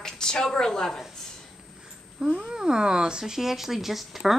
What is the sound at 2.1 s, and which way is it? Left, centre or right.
A woman's voice, centre.